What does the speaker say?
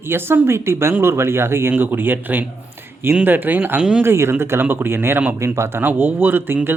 SMVT Bangalore வழியாக இயங்கக்கூடிய train. இந்த ட்ரெயின் அங்கே இருந்து கிளம்பக்கூடிய நேரம் அப்படின்னு பார்த்தோன்னா ஒவ்வொரு திங்கள்